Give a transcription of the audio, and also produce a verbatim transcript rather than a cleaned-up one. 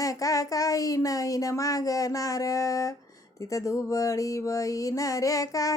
का काही नाही न मागणार. तिथं दुबळी बहीण रे. का.